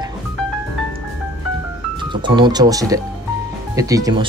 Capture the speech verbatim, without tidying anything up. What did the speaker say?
ちょっとこの調子でやっていきましょう。